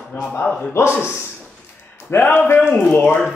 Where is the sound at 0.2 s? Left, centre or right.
Left.